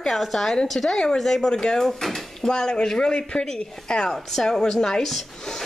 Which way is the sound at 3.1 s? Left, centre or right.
Left.